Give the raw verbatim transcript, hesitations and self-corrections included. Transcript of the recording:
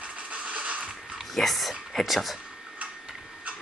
Yes, Headshot.